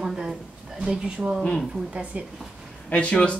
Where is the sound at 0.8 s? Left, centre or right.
Centre.